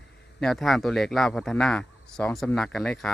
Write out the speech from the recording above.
แนวทางตัวเลขลาวพัฒนาสองสำนักกันเลยครับ